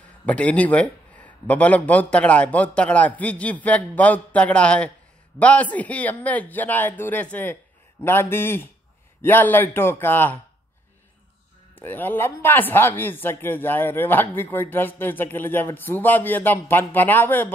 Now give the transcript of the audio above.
But anyway बाबा लोग बहुत तगड़ा है, बहुत तगड़ा है, फिजी फैक्ट बहुत तगड़ा है। बस ही हमें जना है दूरे से नांदी या लाइटोका लंबा सा भी सके जाए, रेवाक भी कोई ट्रस्ट नहीं सके ले जाए, बट सुबह भी एकदम फनफनावे।